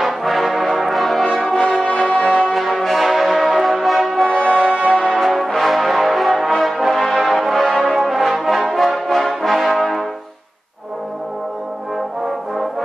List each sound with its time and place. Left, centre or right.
0.0 s brass instrument: centre
1.6 s brass instrument: left
1.9 s music: left
2.4 s music: centre
4.3 s brass instrument: left
4.9 s brass instrument: centre
5.2 s music: centre
7.7 s brass instrument: centre